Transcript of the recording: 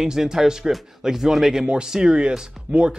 the entire script. Like if you want to make it more serious, more